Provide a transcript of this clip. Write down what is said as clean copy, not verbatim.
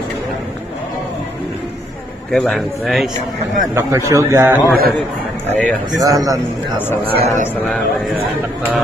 كيف كويس؟ دكتور شوقا. أيوه. أهلا. سلام سلام. أيوه دكتور.